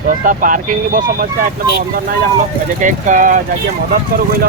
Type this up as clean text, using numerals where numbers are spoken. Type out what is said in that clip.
દોસ્તા, પાર્કિંગની બહુ સમસ્યા, એટલે બહુ અંદર ના જાહલો. હજે કંઈક જગ્યાએ મદદ કરું. કોઈ.